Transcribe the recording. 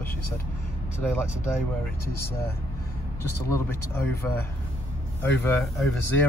She said today likes a day where it is just a little bit over zero.